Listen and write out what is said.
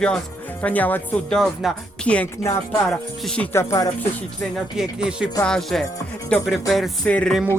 Związku. Wspaniała, cudowna, piękna para, prześliczna para, prześlicznej, najpiękniejszej parze. Dobre wersy rymują.